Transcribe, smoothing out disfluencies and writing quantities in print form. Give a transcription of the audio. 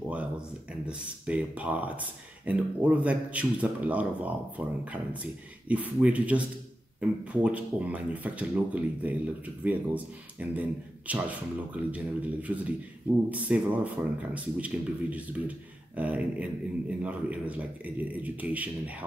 Oils and the spare parts, and all of that chews up a lot of our foreign currency. If we were to just import or manufacture locally the electric vehicles and then charge from locally generated electricity, we would save a lot of foreign currency, which can be redistributed in a lot of areas like education and health.